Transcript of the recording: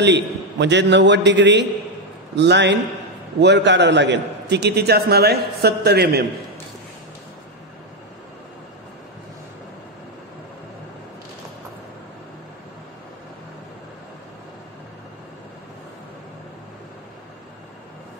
म्हणजे 90 degree line वर काढावी लागेल. ती कितीची असणार आहे? 70 mm.